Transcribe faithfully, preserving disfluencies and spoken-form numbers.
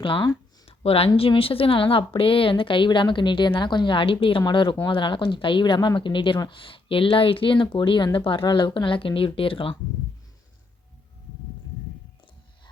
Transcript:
இருக்கலாம். ஒரு அஞ்சு நிமிஷத்துக்கு நான் வந்து அப்படியே வந்து கைவிடாமல் கிண்டிகிட்டே இருந்தேன்னா கொஞ்சம் அடி பிடிக்கிற மாதிரி இருக்கும். அதனால் கொஞ்சம் கைவிடாமல் நம்ம கிண்டிகிட்டே இருக்கணும். எல்லா இட்லியும் இந்த பொடி வந்து படுற அளவுக்கு நல்லா கிண்டி விட்டே இருக்கலாம்.